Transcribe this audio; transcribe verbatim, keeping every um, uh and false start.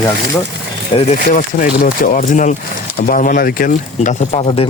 গাছগুলো এই দেখতে পাচ্ছেন, এগুলো হচ্ছে অরিজিনাল বার্মা নারিকেল। গাছের পাতা।